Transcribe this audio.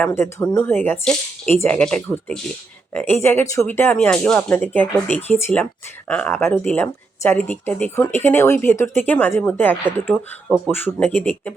আমাদের ধন্য হয়ে গেছে এই জায়গাটা ঘুরতে গিয়ে। এই জায়গার ছবিটা আমি আগেও আপনাদেরকে একবার দেখিয়েছিলাম, আবারও দিলাম। চারিদিকটা দেখুন, এখানে ওই ভেতর থেকে মাঝে মধ্যে একটা দুটো পশুর নাকি দেখতে।